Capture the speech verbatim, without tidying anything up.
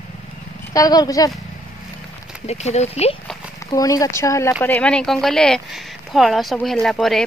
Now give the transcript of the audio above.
ଚାଲ ଘରକୁ ଚାଲ। ଦେଖେଇ ଦଉଥିଲି ପୁଣି ଗଛ ହେଲା ପରେ, ମାନେ କ'ଣ କହିଲେ, ଫଳ ସବୁ ହେଲା ପରେ।